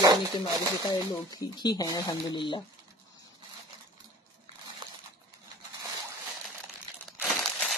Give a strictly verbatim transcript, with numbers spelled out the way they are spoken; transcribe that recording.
गर्मी के मारे से सारे लोग ठीक ही हैं अल्हम्दुलिल्लाह।